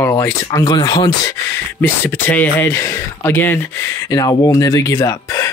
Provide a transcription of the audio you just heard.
Alright, I'm gonna hunt Mr. Potato Head again, and I will never give up.